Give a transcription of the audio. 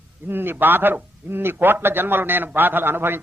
ఇన్ని బాధలు, ఇన్ని కోట్ల జన్మలు నేను బాధలు అనుభవించాను.